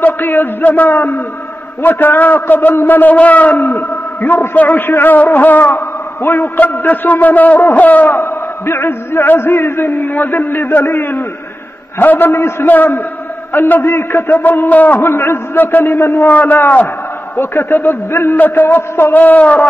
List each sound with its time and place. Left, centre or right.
0.0 s a man's voice: left
8.2 s a man's voice: left
12.6 s a man's voice: left
14.3 s a man's voice: left
15.0 s a man's voice: left
16.3 s a man's voice: left
18.8 s speech: left
19.1 s a man's voice: left